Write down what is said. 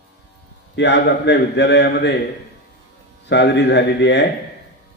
ही आज आपल्या विद्यालयामध्ये साजरी झालेली आहे.